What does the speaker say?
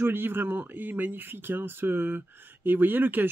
Joli, vraiment, il est magnifique, hein, ce... Et vous voyez le cachet.